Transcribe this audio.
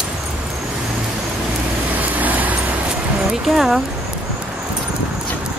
Here we go.